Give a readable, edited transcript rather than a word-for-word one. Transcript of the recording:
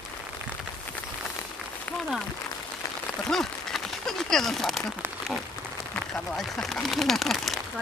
疼呢？不疼，你还能说疼？喝多去。